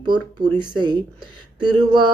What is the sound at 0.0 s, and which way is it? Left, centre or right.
Speech, centre.